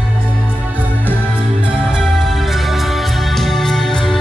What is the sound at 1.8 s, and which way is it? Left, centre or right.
Music, centre.